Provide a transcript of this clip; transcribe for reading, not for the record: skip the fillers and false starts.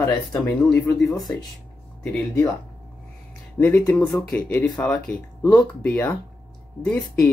Aparece também no livro de vocês. Tirei ele de lá. Nele temos o quê? Ele fala aqui: "Look, Bia, this